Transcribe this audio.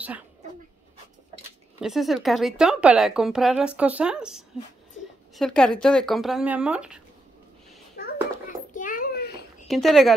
¿Ese es el carrito para comprar las cosas? ¿Es el carrito de compras, mi amor? ¿Quién te regaló?